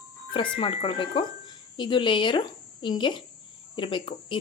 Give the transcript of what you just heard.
Press ಮಾಡ್ಕೊಳ್ಬೇಕು. ಇದು layer ಹಿಂಗೆ ಇರಬೇಕು. ಈ.